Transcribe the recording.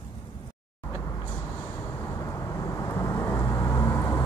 (no speech)